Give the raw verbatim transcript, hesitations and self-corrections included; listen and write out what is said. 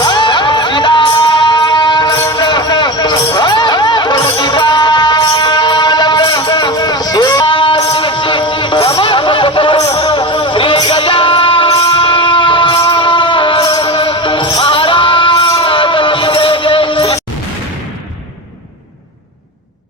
सच्चिदानंद सच्चिदानंद समर्थ सद्गुरु श्री गजानन महाराज की जय.